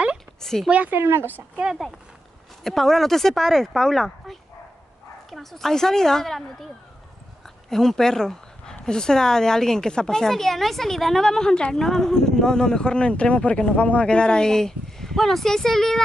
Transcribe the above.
¿Vale? Sí. Voy a hacer una cosa. Quédate ahí. Paula, no te separes, Paula. Ay, que me asusta. ¿Hay salida? Ladrando, tío. Es un perro. Eso será de alguien que está paseando. No hay salida, no hay salida. No vamos a entrar, no vamos a entrar. No, no, mejor no entremos porque nos vamos a quedar ahí. Bueno, si hay salida.